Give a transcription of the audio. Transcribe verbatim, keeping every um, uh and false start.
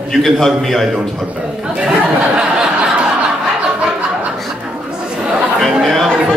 You can hug me, I don't hug back. And now.